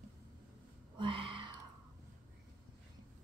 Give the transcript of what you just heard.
Wow.